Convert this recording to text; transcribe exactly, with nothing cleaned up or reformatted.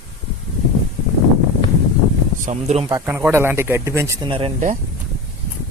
సముద్రం పక్కన కూడా ఇలాంటి గడ్డి పెంచుతున్నారంటే.